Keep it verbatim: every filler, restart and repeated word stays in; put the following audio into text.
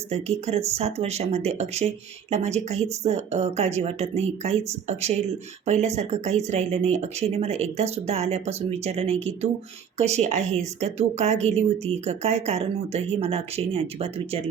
असतं की खरंच सात वर्षामध्ये अक्षयला माझी काहीच काळजी वाटत नाही, काहीच अक्षय पहिल्यासारखं काहीच राहिलं नाही. अक्षयने मला एकदासुद्धा आल्यापासून विचारलं नाही की तू कशी आहेस, का तू का गेली होती, का काय कारण होतं, हे मला अक्षयने अजिबात विचारलं.